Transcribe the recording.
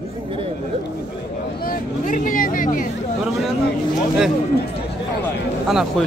1 milliondan. 1 milliondan? Ana qo'y.